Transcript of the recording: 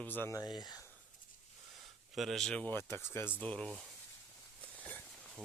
За неї переживати, так сказати, здорово.